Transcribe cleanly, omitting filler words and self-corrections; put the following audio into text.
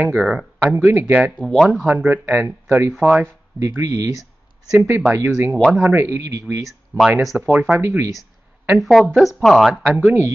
Angle, I'm going to get 135 degrees simply by using 180 degrees minus the 45 degrees. And for this part, I'm going to